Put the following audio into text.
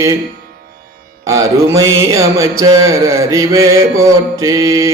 அருமை அமைச்சர் அறிவே போற்றி.